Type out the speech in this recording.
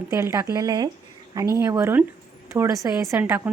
तेल टाकलेलं आहे आणि हे वरून थोडंसं येसन टाकून.